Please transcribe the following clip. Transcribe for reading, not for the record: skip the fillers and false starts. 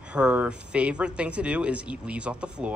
Her favorite thing to do is eat leaves off the floor.